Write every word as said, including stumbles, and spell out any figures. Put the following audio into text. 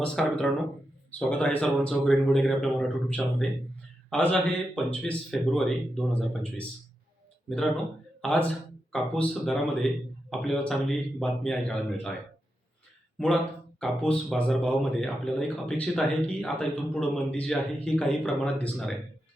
नमस्कार मित्रांनो, स्वागत आहे सर्वांचं green gold agree आपल्या मराठी यूट्यूब चॅनलमध्ये. आज आहे पंचवीस फेब्रुवारी दोन हजार पंचवीस. मित्रांनो, आज कापूस दरामध्ये आपल्याला चांगली बातमी ऐकायला मिळत आहे. मुळात कापूस बाजारभावामध्ये आपल्याला एक अपेक्षित आहे की आता इथून पुढं मंदी जी आहे ही काही प्रमाणात दिसणार आहे.